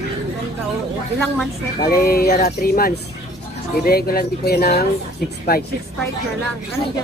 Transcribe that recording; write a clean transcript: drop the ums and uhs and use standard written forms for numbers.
Ganda, oo. Ilang months na? Bale, yan 3 months. Bibigay ko lang din po yan ng 6.5. 6.5 na lang. Ano?